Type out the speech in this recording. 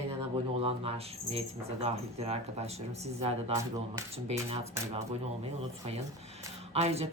Beğenen, abone olanlar niyetimize dahildir arkadaşlarım. Sizler de dahil olmak için beğeni atmayı ve abone olmayı unutmayın. Ayrıca